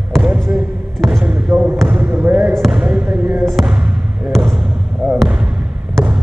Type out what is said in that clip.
Eventually, teach him to go with the legs. The main thing is